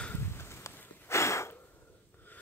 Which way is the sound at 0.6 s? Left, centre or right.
Left.